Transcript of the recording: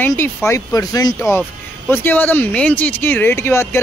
95% of. उसके बाद हम मेन चीज़ की रेट की बात करें।